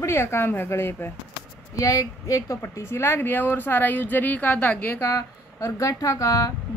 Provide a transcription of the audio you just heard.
बढ़िया काम है गले पे। या एक तो पट्टी सी लाग रही है और सारा यू जरी का, धागे का और गांठा का।